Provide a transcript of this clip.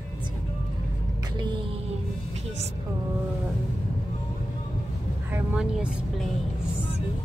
Clean, peaceful, harmonious place. See?